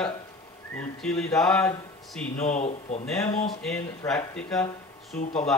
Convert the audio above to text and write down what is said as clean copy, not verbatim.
utilidad si no ponemos en práctica su palabra.